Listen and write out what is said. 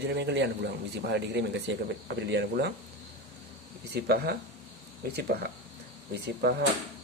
විදිහට මේක ලියන්න පුළුවන්. 25 ඩිග්‍රී මේක 100 අපිට ලියන්න පුළුවන්. 25 25 25.